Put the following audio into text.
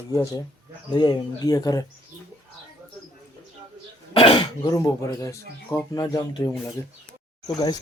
ગયા છે, લઈ આવી ગયા ઘરે. ગરમ બહુ પડે ગાઈસ, કફ ના જામતો એવું લાગે. તો ગાઈસ.